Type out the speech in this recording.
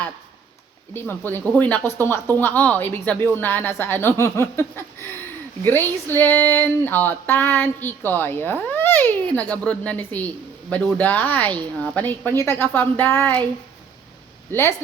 Di man po ko huy nakos tunga-tunga oh. Ibig sabihin na sa ano. Gracelyn, oh, Tan Ikoy. Ay, nag-abroad na ni si Baduday. Oh, pangitag afam day. Les.